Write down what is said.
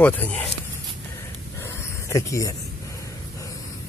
Вот они. Какие.